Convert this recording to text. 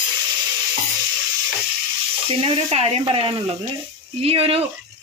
പിന്നെ ഒരു കാര്യം പറയാനുള്ളത്, ഈ ഒരു